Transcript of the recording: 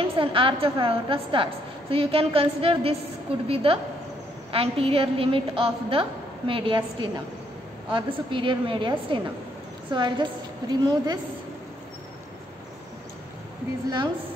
And arch of aorta starts. So you can consider this could be the anterior limit of the mediastinum or the superior mediastinum. So I'll just remove these lungs.